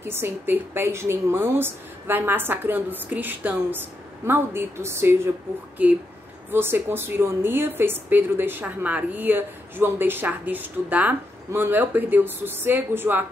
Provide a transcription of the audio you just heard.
Que sem ter pés nem mãos vai massacrando os cristãos. Maldito seja porque você, com sua ironia, fez Pedro deixar Maria, João deixar de estudar, Manuel perder o sossego,